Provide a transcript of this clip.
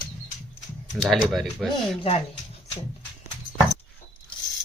झाले बारीक बस. झाले.